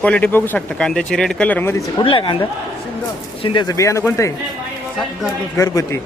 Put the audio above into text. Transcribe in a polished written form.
Quality बघू शकता कांद्याची, रेड कलर मध्येच आहे. कुठला आहे कांदा? शिंद्याचं. बियाणं कोणतं आहे? घरगुती.